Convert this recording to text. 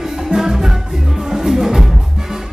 Na plenty money o.